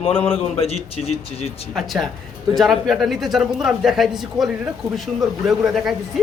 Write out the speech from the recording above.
মনে মনে করুন ভাই, জিতছি জিতছি জিতছি। আচ্ছা, তো যারা পেয়ারটা নিতে চান বন্ধুরা, আমি দেখাই দিচ্ছি কোয়ালিটিটা খুবই সুন্দর, ঘুরে ঘুরে দেখাই দিচ্ছি।